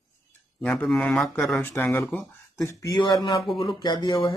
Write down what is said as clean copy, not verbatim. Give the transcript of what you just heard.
यहाँ पे मैं मार्क कर रहा हूँ इस ट्रायंगल को। तो इस POR में आपको बोलो क्या दिया हुआ है।